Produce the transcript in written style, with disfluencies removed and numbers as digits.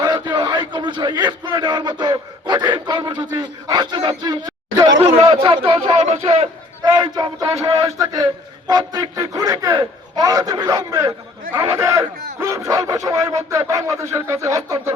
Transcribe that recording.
ভারতীয় high commission ইট খুলে নেওয়ার মতো কঠিন কর্মসূচি আসতে যাচ্ছে। খুলনা ছাত্র সমাবেশের এই জনসমাবেশ থেকে প্রত্যেকটি খুনিকে অনতিবিলম্বে আমাদের খুব স্বল্প সময়ের মধ্যে বাংলাদেশের কাছে হস্তান্তর।